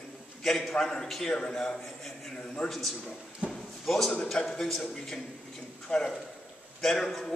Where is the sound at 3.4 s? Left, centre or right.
Centre.